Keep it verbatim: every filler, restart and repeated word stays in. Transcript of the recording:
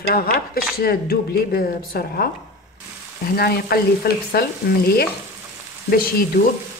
La râpe باش تذوب لي بسرعة. هنا نقلي في البصل مليح باش يذوب.